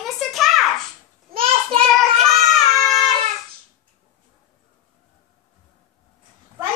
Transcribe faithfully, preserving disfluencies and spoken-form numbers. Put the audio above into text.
Mister Cash! Mister Cash!